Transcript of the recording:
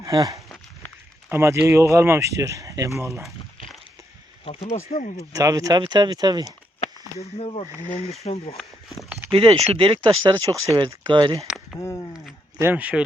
Heh. Ama diyor yol kalmamış diyor Emmoğlu. Hatırlarsın değil mi? Tabi. Delinler vardı. Dinlendir falan bak. Bir de şu delik taşları çok severdik gari. He. Değil mi? Şöyle.